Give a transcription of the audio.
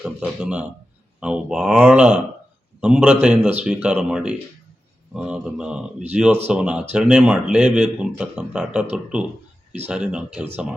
ಅಂತದನ್ನು ನಾವು ಭಾಳ ನಮ್ರತೆಯಿಂದ ಸ್ವೀಕಾರ ಮಾಡಿ ಅದನ್ನು ವಿಜಯೋತ್ಸವನ ಆಚರಣೆ ಮಾಡಲೇಬೇಕು ಅಂತಕ್ಕಂಥ ಹಠ ತೊಟ್ಟು ಈ ಸಾರಿ ನಾವು ಕೆಲಸ ಮಾಡ್ತೀವಿ.